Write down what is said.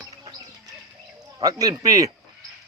ผักลิ้นปี่